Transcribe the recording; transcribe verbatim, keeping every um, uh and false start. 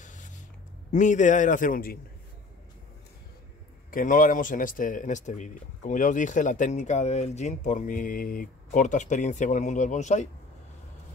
Mi idea era hacer un jin, que no lo haremos en este, en este vídeo. Como ya os dije, la técnica del jin, por mi corta experiencia con el mundo del bonsai,